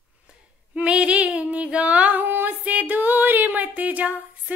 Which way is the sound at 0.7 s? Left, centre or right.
Right.